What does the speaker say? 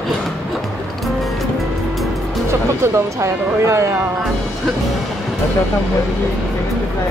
초코도 너무 잘 어울려요. 다시 한번.